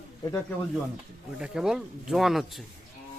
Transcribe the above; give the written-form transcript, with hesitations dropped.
এটা কেবল জোয়ান হচ্ছে। ওইটা কেবল জোয়ান হচ্ছে।